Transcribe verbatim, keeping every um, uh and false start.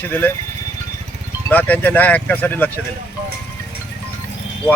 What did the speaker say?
दिले ना त्यांच्या न्याय हक्कासाठी लक्ष दिले.